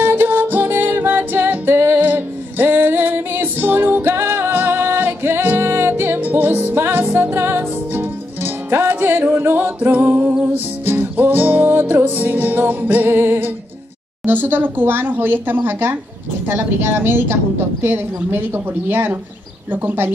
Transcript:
Cayó con el machete en el mismo lugar que tiempos más atrás cayeron otros, otros sin nombre. Nosotros los cubanos hoy estamos acá, está la Brigada Médica junto a ustedes, los médicos bolivianos, los compañeros.